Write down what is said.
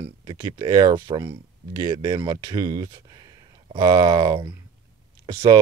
To keep the air from getting in my tooth. So.